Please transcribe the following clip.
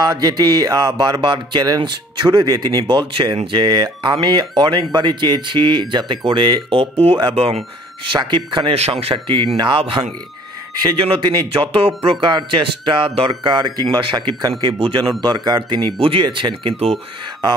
যেটি বারবার চ্যালেঞ্জ ছুড়ে দিয়ে তিনি বলছেন যে আমি অনেকবারই চেয়েছি যাতে করে অপু এবং শাকিব খানের সংসারটি না ভাঙে, সেজন্য তিনি যত প্রকার চেষ্টা দরকার কিংবা শাকিব খানকে বোঝানোর দরকার তিনি বুঝিয়েছেন, কিন্তু